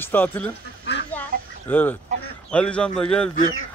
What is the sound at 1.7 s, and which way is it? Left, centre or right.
A man's voice, centre.